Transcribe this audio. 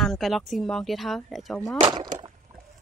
អានកឡុកស៊ីម៉ងទៀតហើយដាក់ចូលមក។